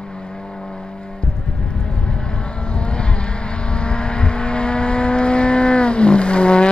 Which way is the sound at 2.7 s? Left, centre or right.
Left.